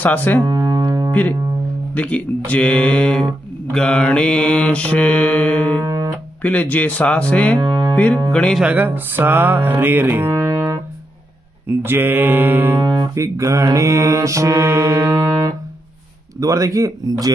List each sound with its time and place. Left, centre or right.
0.0 s speech: left
0.5 s music: right
2.0 s mantra: centre
5.9 s music: right
6.4 s mantra: centre
7.5 s music: right
7.9 s speech: centre
8.3 s mantra: centre
8.7 s music: right
10.3 s music: right
11.6 s music: right
12.8 s speech: right
13.1 s mantra: right
16.3 s speech: right